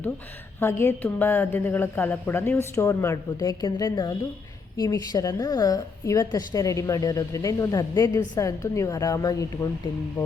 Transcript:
ಹಾಗೆ ತುಂಬ ದಿನಗಳ ಕಾಲ ಕೂಡ ನೀವು ಸ್ಟೋರ್ ಮಾಡ್ಬೋದು. ಯಾಕೆಂದರೆ ನಾನು ಈ ಮಿಕ್ಸರನ್ನು ಇವತ್ತಷ್ಟೇ ರೆಡಿ ಮಾಡಿರೋದ್ರಿಂದ ಇನ್ನೊಂದು 15 ದಿವಸ ಅಂತೂ ನೀವು ಆರಾಮಾಗಿ ಇಟ್ಕೊಂಡು ತಿನ್ಬೋದು.